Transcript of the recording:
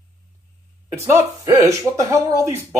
It's not fish. What the hell are all these